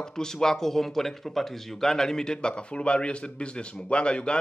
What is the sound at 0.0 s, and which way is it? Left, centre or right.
A man's voice, left.